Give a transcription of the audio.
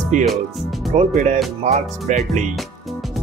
Spears, role played as Mark Bradley.